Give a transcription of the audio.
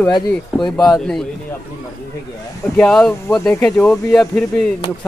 हुआ जी, कोई बात नहीं। कोई नहीं, अपनी मर्जी से गया है। क्या वो देखे जो भी है, फिर भी नुकसान।